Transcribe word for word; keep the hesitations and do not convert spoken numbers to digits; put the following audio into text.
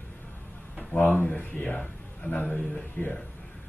One is here, another is here.